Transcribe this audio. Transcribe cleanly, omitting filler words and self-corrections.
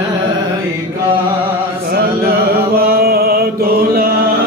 अलैका सलवातुल्लाह।